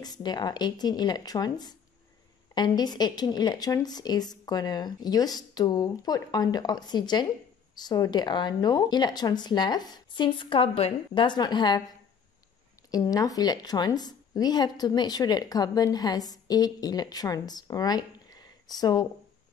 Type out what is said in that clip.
There are 18 electrons, and this 18 electrons is gonna use to put on the oxygen, so there are no electrons left. Since carbon does not have enough electrons, we have to make sure that carbon has 8 electrons, alright? So